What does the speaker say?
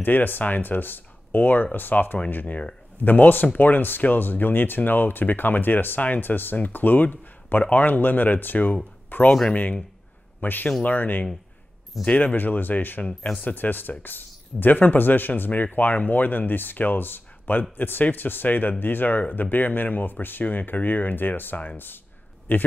Data scientist or a software engineer. The most important skills you'll need to know to become a data scientist include, but aren't limited to, programming, machine learning, data visualization, and statistics. Different positions may require more than these skills, but it's safe to say that these are the bare minimum of pursuing a career in data science. If